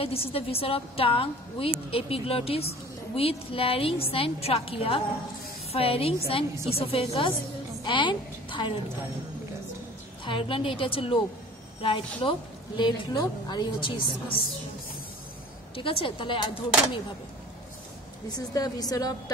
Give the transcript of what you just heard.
This is the viscera of tongue with epiglottis, with larynx and trachea, pharynx and esophagus and thyroid gland. Thyroid gland এটা হচ্ছে lobe, right lobe, left lobe, আর এই হচ্ছে isthmus. ঠিক আছে, তাহলে ধরবো আমি এভাবে। This is the viscera of.